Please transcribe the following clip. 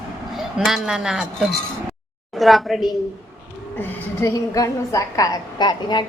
ના ના ના, તો મિત્રો, આપણે રીંગણનું શાક કાઢી નાખ્યું.